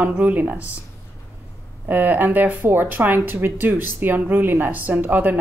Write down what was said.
Unruliness, and therefore trying to reduce the unruliness and